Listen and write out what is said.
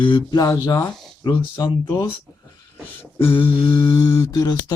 Plaża Los Santos. Teraz.